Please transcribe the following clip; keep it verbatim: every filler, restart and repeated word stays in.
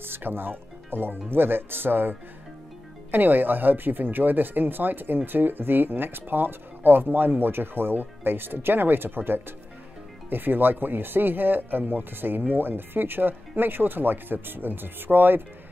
Come out along with it. So anyway, I hope you've enjoyed this insight into the next part of my Moducoil based generator project. If you like what you see here and want to see more in the future, make sure to like and subscribe.